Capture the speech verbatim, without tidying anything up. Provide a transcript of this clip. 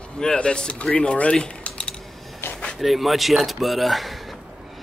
Yeah, that's the green already. It ain't much yet, but uh,